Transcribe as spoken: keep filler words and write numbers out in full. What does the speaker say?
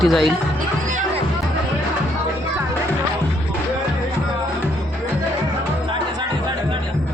जाईल.